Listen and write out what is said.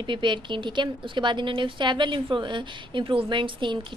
Prepare की, ठीक है। उसके बाद इन्होंने सेवरल इम्प्रूवमेंट्स थी इनकी।